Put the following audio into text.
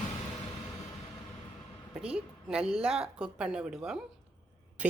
இப்படி நல்லா குக் பண்ண விடுவோம்.